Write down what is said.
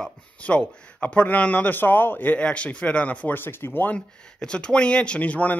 So I put it on another saw. It actually fit on a 461. It's a 20 inch and he's running